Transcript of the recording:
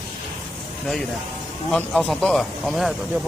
เนื้ออยู่ไหนเอาสองโต๊ะเหรอเอาไม่ได้โต๊ะเดียวพอ